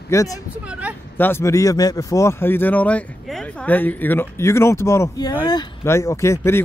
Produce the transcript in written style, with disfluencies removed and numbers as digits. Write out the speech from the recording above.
Good. That's Marie I've met before. How you doing, all right? Yeah, fine. Yeah, you're going home tomorrow? Yeah. Right, okay. Where are you